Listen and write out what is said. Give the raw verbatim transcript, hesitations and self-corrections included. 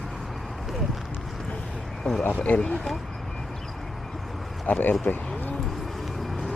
Or R L. R L pre.